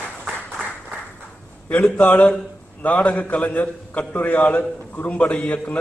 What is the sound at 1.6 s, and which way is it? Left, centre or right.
A man's voice, left.